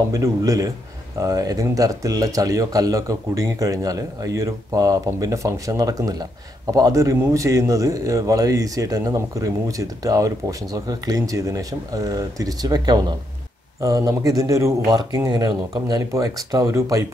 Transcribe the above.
പമ്പിന്റെ ഉള്ളിൽ ഏതെങ്കിലും തരത്തിലുള്ള ചളിയോ കല്ലൊക്കെ കുടുങ്ങിക്കഴിഞ്ഞാൽ ഈ ഒരു പമ്പിന്റെ ഫങ്ഷൻ നടക്കുന്നില്ല. അപ്പോൾ അത് റിമൂവ് ചെയ്യുന്നത് വളരെ ഈസി ആയിട്ട് തന്നെ നമുക്ക് റിമൂവ് ചെയ്തിട്ട് ആ ഒരു പോർഷൻസൊക്കെ ക്ലീൻ ചെയ്തതിന് ശേഷം തിരിച്ച് വെക്കാവുന്നതാണ്. നമുക്കിതിന്റെ ഒരു വർക്കിംഗ് എങ്ങനെയാണെന്ന് നോക്കാം. ഞാനിപ്പോൾ എക്സ്ട്രാ ഒരു പൈപ്പ്